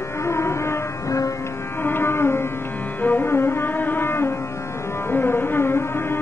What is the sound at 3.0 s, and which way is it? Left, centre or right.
Music, left.